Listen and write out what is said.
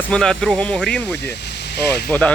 Ми на другому Грінвуді. Ось Богдан.